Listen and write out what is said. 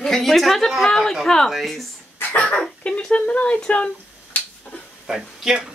We've had Can you turn the light a power back on, cut. please? Can you turn the light on? Thank you.